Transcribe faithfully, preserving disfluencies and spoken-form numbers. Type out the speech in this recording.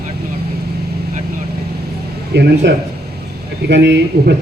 यानंतर या ठिकाणी उपस्थित.